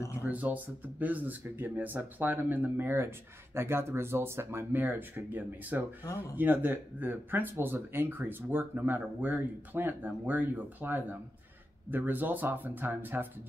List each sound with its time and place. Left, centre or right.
0.2 s speech: right